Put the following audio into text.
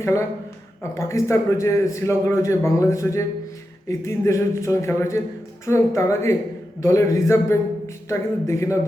খেলা পাকিস্তান রয়েছে, শ্রীলঙ্কা রয়েছে, বাংলাদেশ রয়েছে, এই তিন দেশের সঙ্গে খেলা রয়েছে। সুতরাং তার আগে দলের রিজার্ভ বেঞ্চটা কিন্তু দেখে নেওয়া।